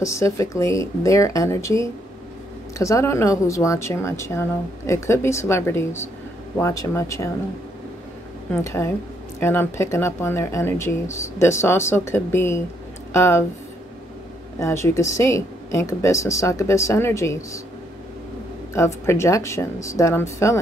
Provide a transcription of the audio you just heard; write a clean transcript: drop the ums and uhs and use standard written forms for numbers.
Specifically their energy, because I don't know who's watching my channel. It could be celebrities watching my channel. Okay, and I'm picking up on their energies. This also could be of, as you can see, incubus and succubus energies of projections that I'm feeling.